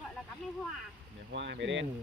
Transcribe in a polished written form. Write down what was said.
Gọi là cá mè hoa. Mè hoa, mè đen.